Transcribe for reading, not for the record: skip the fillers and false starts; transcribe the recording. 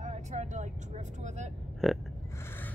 I tried to like drift with it.